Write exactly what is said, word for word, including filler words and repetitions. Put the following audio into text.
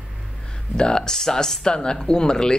Da sastanak umrlih.